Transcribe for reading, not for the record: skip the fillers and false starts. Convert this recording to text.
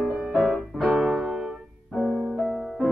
(no speech)